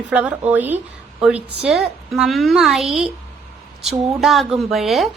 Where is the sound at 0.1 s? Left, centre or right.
Centre.